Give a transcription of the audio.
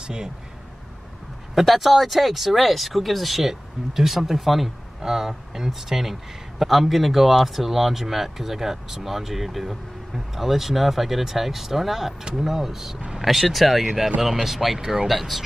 Seeing. But that's all it takes, a risk. Who gives a shit? Do something funny and entertaining. But I'm gonna go off to the laundromat because I got some laundry to do. I'll let you know if I get a text or not. Who knows? I should tell you that little Miss White Girl that's